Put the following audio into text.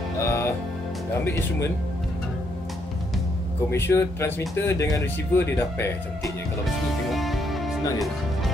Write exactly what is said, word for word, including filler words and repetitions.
Uh, dah ambil instrumen, kau make sure transmitter dengan receiver dia dah pair cantiknya. Kalau macam ni tengok, senang je.